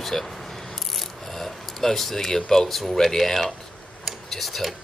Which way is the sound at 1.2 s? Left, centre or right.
Centre.